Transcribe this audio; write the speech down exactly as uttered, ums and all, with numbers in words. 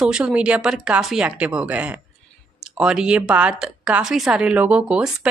Social media पर काफ़ी active हो गए हैं और ये बात काफ़ी सारे लोगों को।